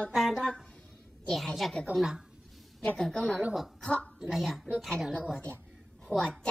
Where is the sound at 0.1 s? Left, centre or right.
Centre.